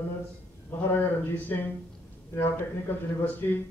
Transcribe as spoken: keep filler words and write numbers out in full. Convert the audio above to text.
Maharaja Ranjit Singh Punjab Technical University.